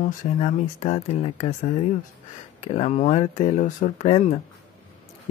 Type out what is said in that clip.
En amistad en la casa de Dios, que la muerte los sorprenda.